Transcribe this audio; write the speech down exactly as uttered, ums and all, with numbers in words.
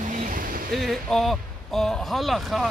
A, a, a halacha.